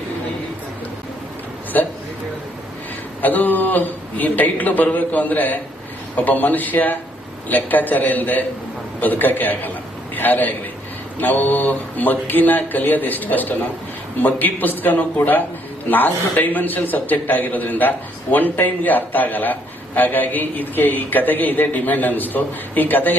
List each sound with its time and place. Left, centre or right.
1.7 s a man's voice: left
3.2 s a man's voice: left